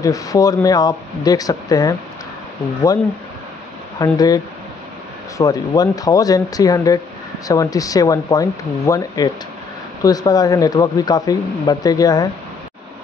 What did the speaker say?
4 में आप देख सकते हैं 1377.18। तो इस प्रकार से नेटवर्क भी काफ़ी बढ़ते गया है।